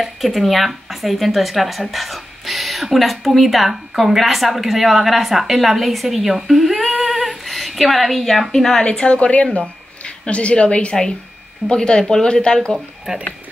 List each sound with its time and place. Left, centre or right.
0.0 s speech: centre
7.0 s a sound: centre
8.5 s speech: centre
9.0 s a woman's voice: left
12.7 s speech: centre